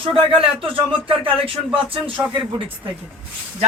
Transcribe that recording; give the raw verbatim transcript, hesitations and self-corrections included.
টাকা এত চমৎকার কালেকশন পাচ্ছেন শখের বুটিক্স থেকে।